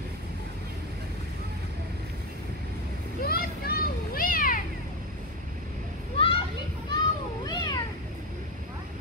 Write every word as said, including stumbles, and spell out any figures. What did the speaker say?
You're so weird! Why is so weird?